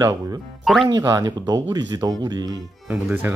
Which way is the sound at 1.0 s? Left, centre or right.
Right.